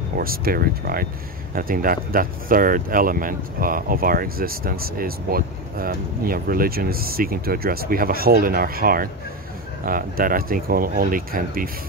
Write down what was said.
or spirit, right? I think that that third element of our existence is what religion is seeking to address. We have a hole in our heart that I think only can be